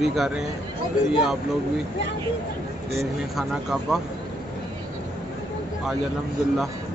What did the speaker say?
भी कर रहे हैं। ये आप लोग भी देख लें खाना काबा। आज अल्हम्दुलिल्लाह।